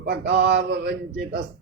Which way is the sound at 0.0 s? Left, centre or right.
Right.